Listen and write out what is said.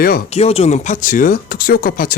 끼워주는 파츠, 특수효과 파츠.